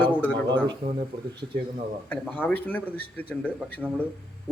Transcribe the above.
കൂടുതലുള്ളതാണ്. മഹാവിഷ്ണുവിനെ പ്രതിഷ്ഠിച്ചേക്കുന്നതാണ്. അല്ല, മഹാവിഷ്ണുവിനെ പ്രതിഷ്ഠിച്ചിട്ടുണ്ട്. പക്ഷെ നമ്മൾ